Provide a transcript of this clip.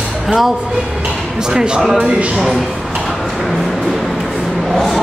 Hör auf. Ist kein Strom angeschlossen.